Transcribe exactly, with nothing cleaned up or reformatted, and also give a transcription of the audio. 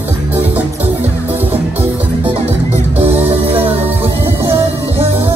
เลิกคุยทั้งเธอ